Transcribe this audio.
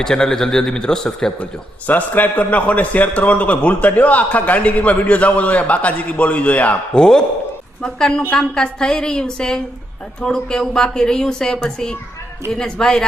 ચેનલને જલ્દી જલ્દી મિત્રો સબસ્ક્રાઇબ કરજો. સબસ્ક્રાઇબ કરી નાખો અને શેર કરવાનું તો કોઈ ભૂલતા નહીં હો. આખા ગાંધીગીરમાં વિડીયો જાવો જોઈએ, બાકાજી કી બોલવી જોઈએ આમ. હોપ. મકાનનું કામકાજ થઈ રહ્યું છે, થોડુંક એવું બાકી રહ્યું છે. પછી દિનેશભાઈ.